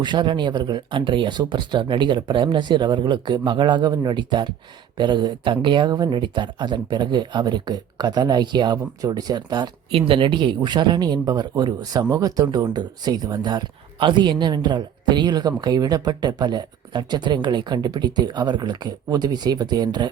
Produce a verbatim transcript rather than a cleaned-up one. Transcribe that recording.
உஷாராணி அவர்கள் அன்றைய super star நடிகர் பிரேம் நசீர் அவர்களுக்கு மகளாகவும் நடித்தார். பிறகு தங்கையாகவும் நடித்தார். அதன் பிறகு அவருக்கு கதாநாயகியாகவும் ஜோடி சேர்ந்தார். இந்த நடிகை உஷாராணி என்பவர் ஒரு சமூக தொண்டு ஒன்று செய்து வந்தார். அது என்னவென்றால், திரையுலகம் கைவிடப்பட்ட பல நட்சத்திரங்களை கண்டுபிடித்து அவர்களுக்கு உதவி செய்வது என்ற.